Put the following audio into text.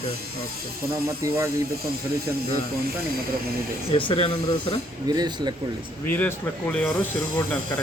Okay. ಪುನಃ ಮತ್ತೆ ಇವಾಗ ಇದಕ್ಕೊಂದು ಸೊಲ್ಯೂಷನ್ ಬೇಕು ಅಂತ ನಿಮ್ಮ ಹತ್ರ ಬಂದಿದೆ. ಹೆಸರು ಏನಂದ್ರೆ ಸರ್? ವೀರೇಶ್ ಲಕ್ಕುಳ್ಳಿ ಸರ್. ವೀರೇಶ್ ಲಕ್ಕುಳ್ಳಿ ಅವರು ಶಿರಗೋಡ್ನವ್ರು. ಕರೆಕ್ಟ್.